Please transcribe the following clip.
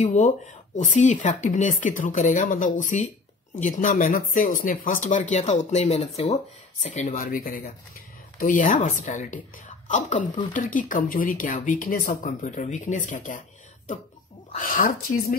वो उसी इफेक्टिवनेस के थ्रू करेगा, मतलब उसी जितना मेहनत से उसने फर्स्ट बार किया था उतना ही मेहनत से वो सेकेंड बार भी करेगा। तो यह है वर्सेटैलिटी। अब कंप्यूटर की कमजोरी क्या है, weakness of computer, weakness क्या क्या है? तो हर चीज में।